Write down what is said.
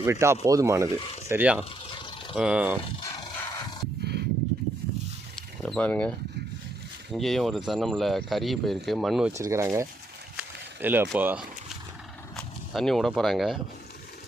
விட்டால் போதுமானது. சரியா? இங்க பாருங்கள், இங்கேயும் ஒரு தென்னம்பிள்ளை கருகி போயிருக்கு. மண் வச்சுருக்கிறாங்க. இல்லை, இப்போ தண்ணி விட போகிறாங்க.